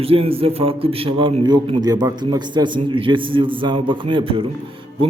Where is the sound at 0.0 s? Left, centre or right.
Right.